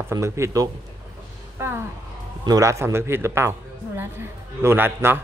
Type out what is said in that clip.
สำนึกผิดลูก เปล่า หนูรัตสำนึกผิดหรือเปล่า หนูรักค่ะ หนูรัตเนาะ